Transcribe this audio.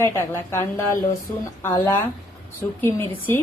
काय टाकला, कांदा, लसूण, आला, सुकी मिरची.